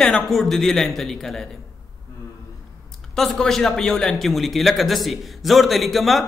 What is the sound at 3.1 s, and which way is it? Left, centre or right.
A man's voice, centre.